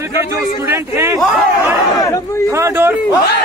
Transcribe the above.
के जो स्टूडेंट हैं, थर्ड और।